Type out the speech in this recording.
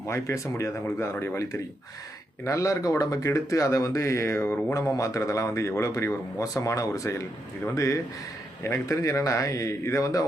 வாய் பேச முடியாதவங்களுக்கு தான் அதனுடைய வலி தெரியும். நல்லா இருக்க உடம்பை கெடுத்து அதை வந்து ஒரு ஊனமாக மாற்றுறதெல்லாம் வந்து எவ்வளோ பெரிய ஒரு மோசமான ஒரு செயல். இது வந்து எனக்கு தெரிஞ்சு என்னென்னா, இதை வந்து.